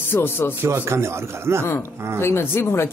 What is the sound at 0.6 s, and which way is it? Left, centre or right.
A man's voice, right.